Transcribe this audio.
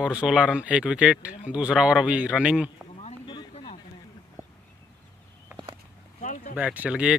और 16 रन एक विकेट, दूसरा और अभी रनिंग, बैट चल गई।